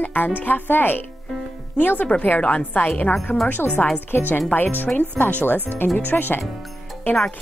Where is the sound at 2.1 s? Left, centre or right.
Left.